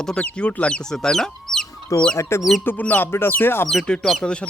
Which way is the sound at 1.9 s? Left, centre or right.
Left.